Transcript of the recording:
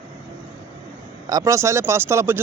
আপনারা চাইলে পাঁচতলা পর্যন্ত।